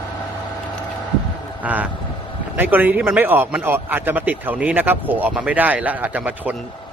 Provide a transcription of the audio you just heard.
ในกรณีที่มันไม่ออกมันออกอาจจะมาติดแถวนี้นะครับโผล่ออกมาไม่ได้และอาจจะมาชน